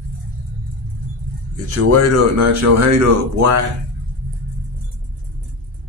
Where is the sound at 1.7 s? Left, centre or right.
Right.